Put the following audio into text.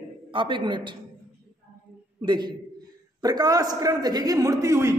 आप एक मिनट देखिए, प्रकाश किरण दिखेगी मुड़ती हुई।